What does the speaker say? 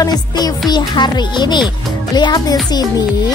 Nis TV hari ini. Lihat di sini.